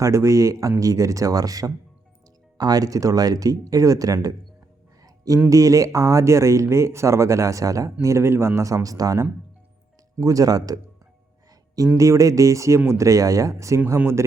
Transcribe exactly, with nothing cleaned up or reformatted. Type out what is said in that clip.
കടുവയെ അംഗീകരിച്ച വർഷം ആയിരത്തി തൊള്ളായിരത്തി എഴുപത്തിരണ്ട്. ഇന്ത്യയിലെ ആദ്യ റെയിൽവേ സർവകലാശാല നിലവിൽ വന്ന സംസ്ഥാനം ഗുജറാത്ത്. ഇന്ത്യയുടെ ദേശീയ മുദ്രയായ സിംഹമുദ്ര.